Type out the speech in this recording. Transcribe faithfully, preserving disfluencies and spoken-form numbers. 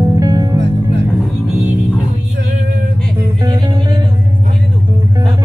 Ini rindu, ini rindu. Eh, ini rindu, ini rindu. Ini rindu.